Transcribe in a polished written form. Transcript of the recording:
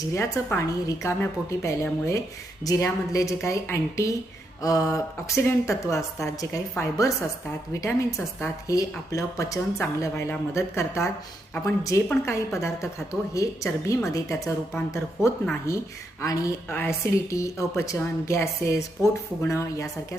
जिऱ्याचं पाणी रिकाम्या पोटी प्यायल्यामुळे जिऱ्यामधले जे काही अँटी ऑक्सिडंट तत्व असतात, जे काही फायबर्स असतात, विटॅमिन्स असतात, हे आपलं पचन चांगलं व्हायला मदत करतात. आपण जे पण काही पदार्थ खातो हे चरबीमध्ये त्याचं रूपांतर होत नाही आणि ॲसिडिटी, अपचन, गॅसेस, पोट फुगणं यासारख्या.